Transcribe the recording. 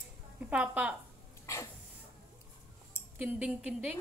Papa. Kinding-kinding.